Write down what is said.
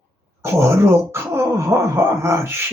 거룩하신.